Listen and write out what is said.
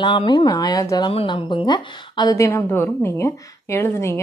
எல்லாமே மாயாஜாலம்னு நம்புங்க. அது தினம்தோறும் நீங்கள் எழுதுனீங்க.